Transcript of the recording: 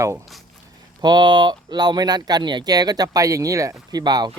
พอเราไม่นัดกันเนี่ย แกก็จะไปอย่างนี้แหละ พี่บ่าว